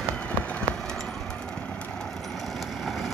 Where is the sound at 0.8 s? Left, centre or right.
Centre.